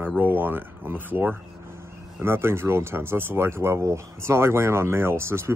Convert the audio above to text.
I roll on it on the floor. And that thing's real intense. That's like level. It's not like laying on nails. There's people.